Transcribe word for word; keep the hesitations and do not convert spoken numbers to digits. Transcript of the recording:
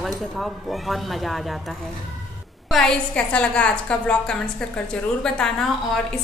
से खाओ, बहुत मज़ा आ जाता है। गाइस कैसा लगा आज का ब्लॉग कमेंट्स कर कर ज़रूर बताना और इस।